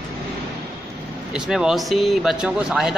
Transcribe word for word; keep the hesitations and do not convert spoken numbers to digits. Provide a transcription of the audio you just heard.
इसमें बहुत सी बच्चों को सहायता।